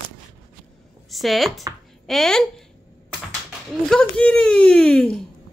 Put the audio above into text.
Sit and go, kitty.